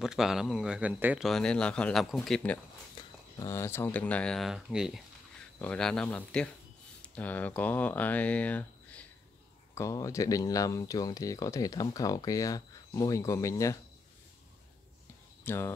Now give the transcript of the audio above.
Vất vả lắm mọi người, gần Tết rồi nên là làm không kịp nữa. Xong tuần này nghỉ rồi ra năm làm tiếp. Có ai có dự định làm chuồng thì có thể tham khảo cái mô hình của mình nhé.